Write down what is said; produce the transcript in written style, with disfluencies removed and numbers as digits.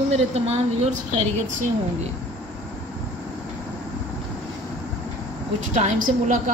मेरे तमाम व्यूअर्स खैरियत से होंगे। कुछ टाइम से मुलाकात।